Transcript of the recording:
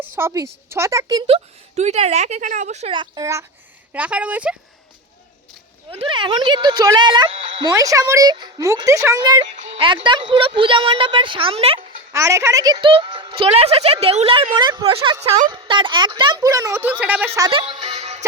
6 piece, 6 তাক কিন্তু Twitter rack এখানে অবশ্য রাখা রয়েছে। বন্ধুরা, এখন কিন্তু চলে এলাম মহিষামুড়ি মুক্তি সংঘের একদম পুরো পূজা মণ্ডপের সামনে। আর এখানে কিন্তু চলে এসেছে দেউলার মোড়ের প্রসাদ সাউন্ড, তার একদম পুরো নতুন সেটআপের সাথে।